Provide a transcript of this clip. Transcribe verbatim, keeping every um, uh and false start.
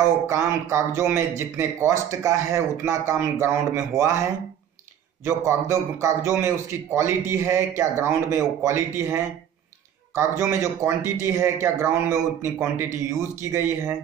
वो काम कागजों में जितने कॉस्ट का है उतना काम ग्राउंड में हुआ है? जो कागजों कागजों में उसकी क्वालिटी है, क्या ग्राउंड में वो क्वालिटी है? कागजों में जो क्वांटिटी है, क्या ग्राउंड में उतनी क्वांटिटी यूज़ की गई है?